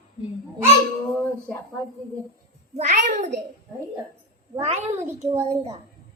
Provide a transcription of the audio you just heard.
ஐயோ, சப்பாத்தி. வாய முடி. ஐயோ. வாய முடிக்கு ஒழுங்கா.